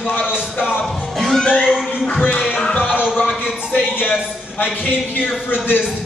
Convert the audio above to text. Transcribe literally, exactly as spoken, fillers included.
Bottle stop. You moan, you pray, and bottle rockets say yes. I came here for this.